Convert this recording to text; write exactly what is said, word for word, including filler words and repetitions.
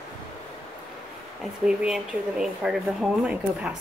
As we re-enter the main part of the home and go past